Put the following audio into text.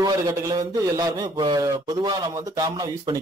கட்டுகளை வந்து எல்லாருமே பொதுவா நம்ம வந்து காமனா யூஸ் பண்ணி.